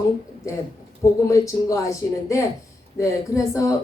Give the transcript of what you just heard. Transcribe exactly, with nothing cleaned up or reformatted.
네, 복음을 증거하시는데, 네, 그래서.